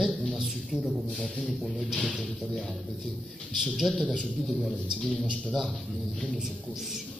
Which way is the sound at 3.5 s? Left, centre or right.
Centre.